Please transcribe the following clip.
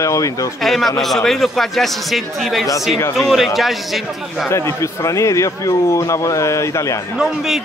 Abbiamo vinto lo scudetto. Ma questo periodo qua già si sentiva il sentore, già si sentiva. Senti, più stranieri o più italiani? Non vedo.